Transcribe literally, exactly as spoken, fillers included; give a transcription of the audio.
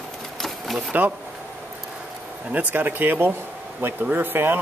Lift up, and it's got a cable like the rear fan.